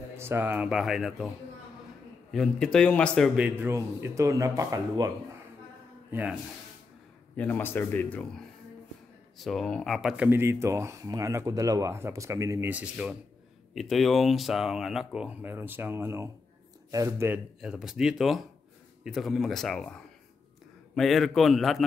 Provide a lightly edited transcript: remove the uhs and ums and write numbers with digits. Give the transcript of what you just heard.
Sa bahay na to. Yun, ito yung master bedroom. Ito napakaluwag. Yan. Yan ang master bedroom. So, apat kami dito. Mga anak ko dalawa. Tapos kami ni Mrs. doon. Ito yung sa mga anak ko. Mayroon siyang ano, airbed. Eh, tapos dito kami mag-asawa. May aircon. Lahat ng